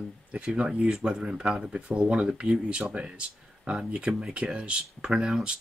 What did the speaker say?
If you've not used weathering powder before, one of the beauties of it is you can make it as pronounced.